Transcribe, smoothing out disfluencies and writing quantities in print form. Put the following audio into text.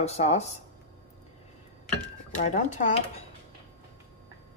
Sauce right on top.